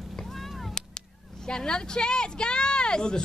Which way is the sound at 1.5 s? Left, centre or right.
Left.